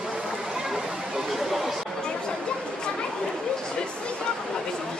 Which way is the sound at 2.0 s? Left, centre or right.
Centre.